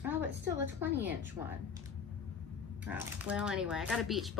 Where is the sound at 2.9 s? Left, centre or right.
Centre.